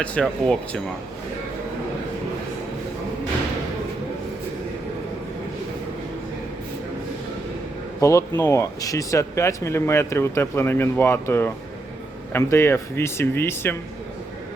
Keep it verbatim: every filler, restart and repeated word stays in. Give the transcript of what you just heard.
Optima. Полотно шістдесят п'ять міліметрів, утеплене мінватою, М Д Ф вісім вісім.